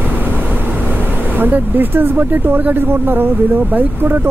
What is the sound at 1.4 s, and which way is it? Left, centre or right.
Speech, right.